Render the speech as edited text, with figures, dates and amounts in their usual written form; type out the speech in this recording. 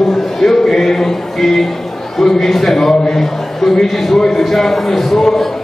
Eu creio que 2019, 2018 já começou.